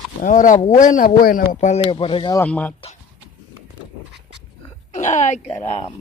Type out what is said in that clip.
Ahora buena, buena, papá Leo, para regar las matas. Ay, caramba.